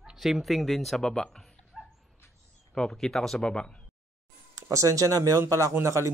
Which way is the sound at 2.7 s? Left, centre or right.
Centre.